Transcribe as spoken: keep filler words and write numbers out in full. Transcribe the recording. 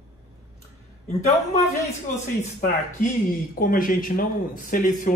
Então, uma vez que você está aqui, e como a gente não selecionou